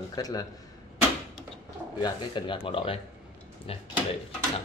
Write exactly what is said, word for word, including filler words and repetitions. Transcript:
Cách là gạt cái cần gạt màu đỏ đây. Này, để thẳng.